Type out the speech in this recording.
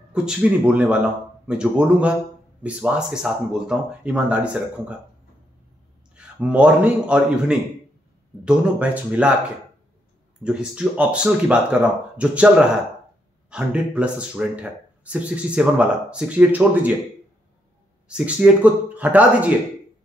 कुछ भी नहीं बोलने वाला हूं, मैं जो बोलूंगा विश्वास के साथ में बोलता हूं, ईमानदारी से रखूंगा। मॉर्निंग और इवनिंग दोनों बैच मिला के जो हिस्ट्री ऑप्शनल की बात कर रहा हूं, जो चल रहा है, 100+ स्टूडेंट है। सिर्फ 67 वाला, 68 छोड़ दीजिए, 68 को हटा दीजिए।